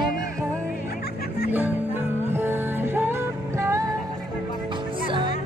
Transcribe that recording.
Nangangarap na.